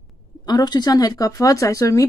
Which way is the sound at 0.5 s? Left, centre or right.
Left.